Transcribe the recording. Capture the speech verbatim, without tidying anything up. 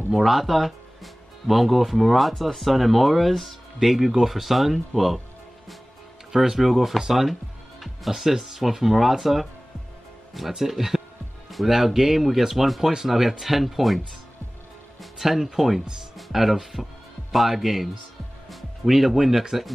Morata, one goal for Morata. Son and Moura's debut goal for Son. Well, first real goal for Son. Assists, one for Morata. That's it. Without game, we get one point, so now we have ten points. ten points out of five games. We need a win next.